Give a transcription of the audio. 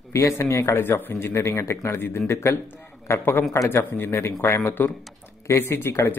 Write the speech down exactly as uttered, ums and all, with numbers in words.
P S N A College of Engineering and Technology Dindigul, Karpagam College of Engineering Coimbatore, K C G College.